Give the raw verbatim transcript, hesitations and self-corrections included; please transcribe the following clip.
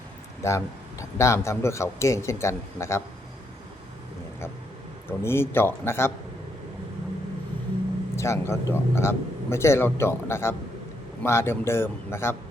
ด้ามด้ามทำด้วยเขาเก้งเช่นกันนะครับ นี่ครับ ตัวนี้เจาะนะครับ ช่างเขาเจาะนะครับ ไม่ใช่เราเจาะนะครับ มาเดิมๆนะครับ